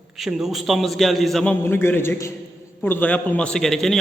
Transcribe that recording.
Şimdi ustamız geldiği zaman bunu görecek. Burada yapılması gerekeni